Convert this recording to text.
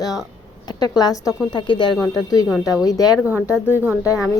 একটা ক্লাস তখন থাকে 1.5 ঘন্টা 2 ঘন্টা, ওই 1.5 ঘন্টা 2 ঘন্টায় আমি।